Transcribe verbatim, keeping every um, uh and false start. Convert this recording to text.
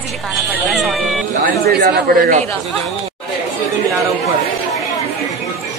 दिखाना पड़ रहा है, सॉरी। लाइन से जाना पड़ेगा। ऊपर।